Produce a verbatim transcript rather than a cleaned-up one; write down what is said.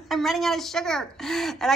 I'm running out of sugar and I